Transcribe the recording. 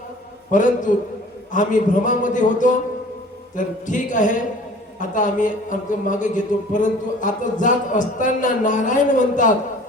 परंतु आम्ही भ्रमामध्ये होतो, तर ठीक आहे, आता आम्ही आमचं मागे घेतो. परंतु आता जात असताना नारायण म्हणतात.